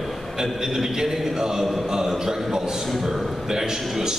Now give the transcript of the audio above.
And in the beginning of Dragon Ball Super, they actually do a